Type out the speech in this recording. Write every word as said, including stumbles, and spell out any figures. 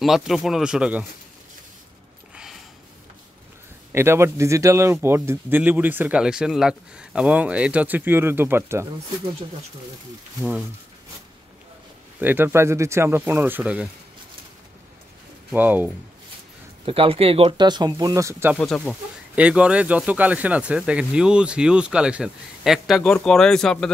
মাত্র পনেরোশো টাকা। এটা আবার ডিজিটালের উপর দিল্লি বুটিক্সের কালেকশন লাখ, এবং এটা হচ্ছে পিওরের দোপাট্টা। হুম, তো এটার প্রাইস দিচ্ছি আমরা পনেরোশো টাকা। ওয়াও। তো কালকে এই ঘরটা সম্পূর্ণ চাপো চাপো, এই ঘরে যত কালেকশন আছে দেখেন, huge huge collection. একটা ঘর করা হয়েছে আপনাদের।